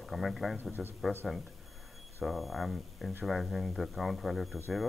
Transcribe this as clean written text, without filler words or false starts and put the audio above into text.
Comment lines which is present. So I'm initializing the count value to 0.